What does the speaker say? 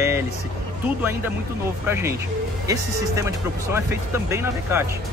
Hélice, tudo ainda é muito novo pra gente. Esse sistema de propulsão é feito também na VCAT.